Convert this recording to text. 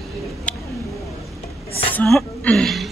So.